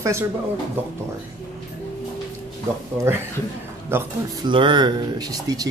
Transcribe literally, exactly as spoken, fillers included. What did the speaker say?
Professor ba or doctor? Doctor. Doctor Fleur. She's teaching.